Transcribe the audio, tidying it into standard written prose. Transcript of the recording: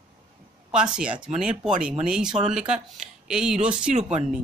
পাশে আছে, মানে এর পরে, মানে এই সরলরেখার এই রশ্মির উপর নেই।